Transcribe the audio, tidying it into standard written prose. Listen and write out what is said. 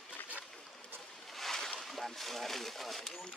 បានស្វាឌីថតអាយុ។